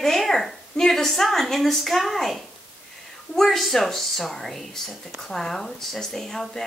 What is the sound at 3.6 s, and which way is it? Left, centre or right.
A woman's voice, centre.